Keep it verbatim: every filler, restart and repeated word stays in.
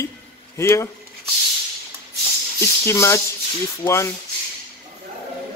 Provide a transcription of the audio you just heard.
Here, each key match with one.